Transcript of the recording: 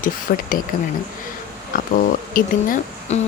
Stiff എടുത്തേക്കണതാണ്. അപ്പോൾ ഇതിന്.